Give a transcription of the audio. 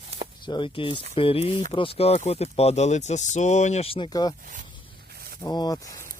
Почав якийсь пирій проскакувати, падалиця соняшника. От.